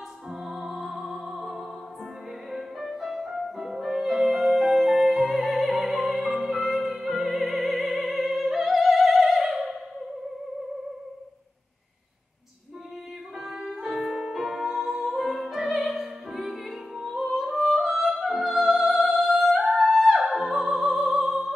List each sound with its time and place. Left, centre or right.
0.3 s music: centre
3.0 s music: centre
6.9 s opera: centre
9.3 s opera: centre
13.4 s music: centre